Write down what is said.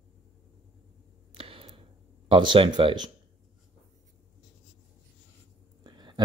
are the same phase. And